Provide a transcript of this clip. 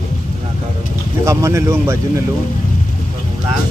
Ini kamane luung, bajune luung.